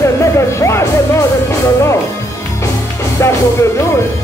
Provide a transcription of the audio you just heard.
Make a joyful noise unto the Lord. That's what we're doing.